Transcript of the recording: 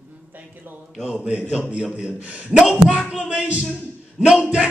Thank you, Lord. Oh, man, help me up here. No proclamation, no declaration.